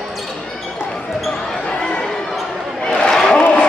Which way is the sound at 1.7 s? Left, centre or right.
Centre.